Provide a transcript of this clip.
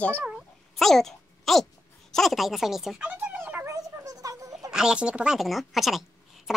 Idziesz? Sajut! Ej! Siadaj tutaj na swoim miejscu. Ale ja ci nie kupowałem tego, no. Chodź, siadaj.